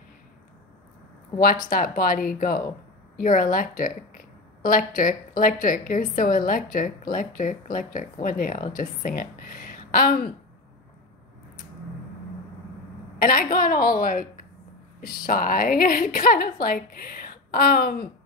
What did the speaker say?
Watch that body go. You're electric, electric, electric. You're so electric, electric, electric. One day I'll just sing it. And I got all like shy and kind of like,